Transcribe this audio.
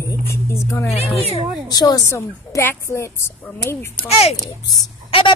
Is gonna show us some backflips or maybe front flips.